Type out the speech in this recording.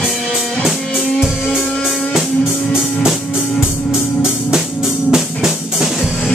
(no speech)